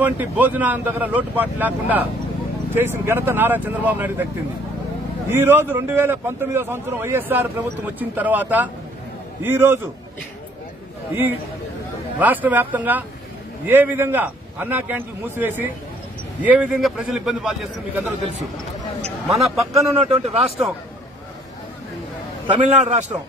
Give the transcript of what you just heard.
ఎటువంటి భోజనం దగ్గర లోటుపాటు లేకుండా చేసిన ఘనత నారా చంద్రబాబు నాయుడు దక్కింది. ఈ రోజు 2019వ సంవత్సరం వైఎస్ఆర్ ప్రభుత్వం వచ్చిన తర్వాత ఈ రోజు ఈ రాష్ట్ర వ్యాప్తంగా ఏ విధంగా అన్నా క్యాంటీన్లు మూసివేసి ఏ విధంగా ప్రజలు ఇబ్బంది పాలు చేస్తున్నా మీకు అందరూ తెలుసు. మన పక్కనున్నటువంటి రాష్ట్రం తమిళనాడు రాష్ట్రం.